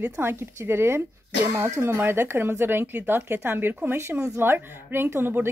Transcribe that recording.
Takipçilerim, 26 numarada kırmızı renkli dal keten bir kumaşımız var. Renk tonu burada.